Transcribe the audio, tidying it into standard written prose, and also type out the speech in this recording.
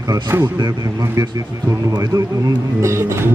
Karşı ortaya konulan bir turnuvaydı. Onun